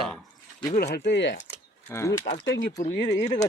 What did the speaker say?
이걸 할 때에 이걸 딱 당기 뿌리고 이래가.